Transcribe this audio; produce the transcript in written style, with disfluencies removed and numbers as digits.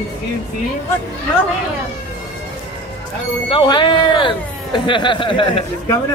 No hands. No hands. It's coming.